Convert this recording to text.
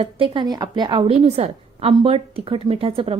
प्रत्येकाने आपल्या आवडीनुसार आंबट, तिखट, मिठाचं प्रमाण.